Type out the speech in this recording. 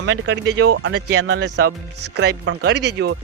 Comment કરી દેજો અને ચેનલને સબસ્ક્રાઈબ પણ કરી દેજો.